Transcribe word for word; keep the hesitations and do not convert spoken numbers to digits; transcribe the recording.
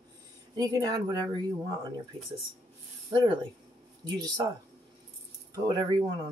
And you can add whatever you want on your pizzas. Literally. You just saw. Put whatever you want on.